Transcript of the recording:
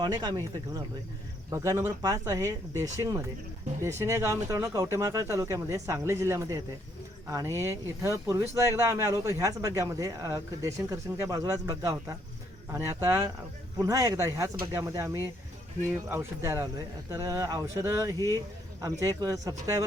Tonic आम्ही इथं घेऊन आलो आहे. बग्गा नंबर 5 आहे देशिंगमध्ये. देशिंग हे गाव मित्रांनो कवठेमहांकाळ तालुक्यामध्ये, सांगली जिल्ह्यामध्ये येते. आणि इथं पूर्वीसुद्धा एकदा आम्ही आलो होतो ह्याच बग्ग्यामध्ये. देशिंग खरसिंगच्या बाजूलाच बग्गा होता आणि आता पुन्हा एकदा ह्याच बग्ग्यामध्ये आम्ही ही औषध द्यायला आलो आहे. तर औषधं ही आमचे एक सबस्क्रायबर.